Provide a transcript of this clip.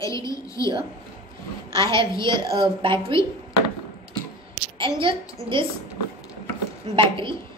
LED here. I have here a battery and just this battery.